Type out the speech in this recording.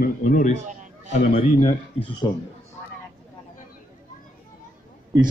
Honores a la Marina y sus hombres. Y